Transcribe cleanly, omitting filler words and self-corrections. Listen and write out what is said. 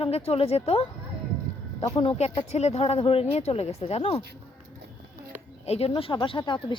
সঙ্গে চলে যেত, তখন ওকে একটা ছেলে ধরে নিয়ে চলে গেছে, জানো? এই জন্য সবার সাথে অত বেশি।